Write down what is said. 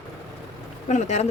இப்போ நம்ம திறந்து.